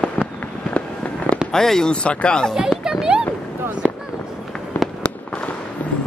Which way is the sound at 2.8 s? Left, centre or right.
Centre.